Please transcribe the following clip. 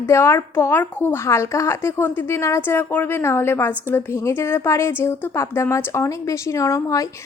দেওয়ার পর খুব হালকা হাতে খুন্তি দিয়ে নাড়াচাড়া করবে, নাহলে মাছগুলো ভেঙে যেতে পারে। যেহেতু পাবদা মাছ অনেক বেশি নরম হয়।